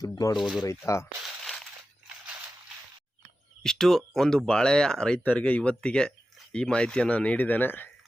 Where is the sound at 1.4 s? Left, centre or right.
Centre.